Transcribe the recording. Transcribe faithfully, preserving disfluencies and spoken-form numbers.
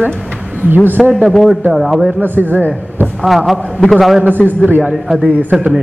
You said about uh, awareness is a, uh, uh, because awareness is the reality, uh, the certainty.